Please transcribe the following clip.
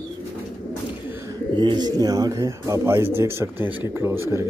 ये इसकी आंख है, आप आइज़ देख सकते हैं इसकी क्लोज करके।